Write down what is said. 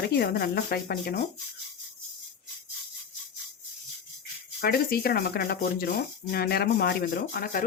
வரைக்கும் இதை வந்து நல்லா ஃப்ரை பண்ணிக்கணும். கடுகு சீக்கிரம் நமக்கு நல்லா பொரிஞ்சிரும், நிறமும் மாறி வந்துடும். ஆனால்.